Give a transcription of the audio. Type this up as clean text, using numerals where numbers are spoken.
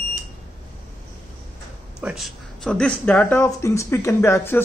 Right. So this data of ThingSpeak can be accessed.